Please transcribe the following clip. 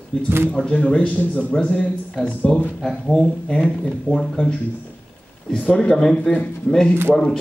Between our generations of residents as both at home and in foreign countries. Históricamente, México ha luchado.